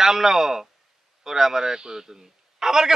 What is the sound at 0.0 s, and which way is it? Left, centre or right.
A man's voice, centre.